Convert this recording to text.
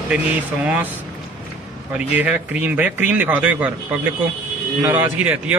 चटनी, sauce और ये है क्रीम। भैया क्रीम दिखा दो एक बार, पब्लिक को नाराजगी रहती है।